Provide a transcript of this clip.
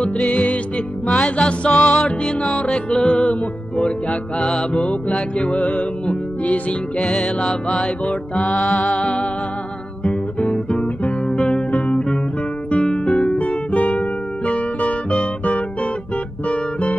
Triste, mas a sorte não reclamo, porque a cabocla que eu amo dizem que ela vai voltar.